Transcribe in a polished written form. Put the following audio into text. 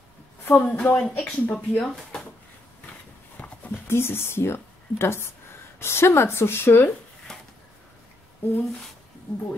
Vom neuen Actionpapier. Dieses hier, das schimmert so schön. Und wo